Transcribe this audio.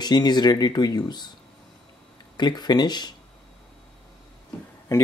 Machine is ready to use. Click finish and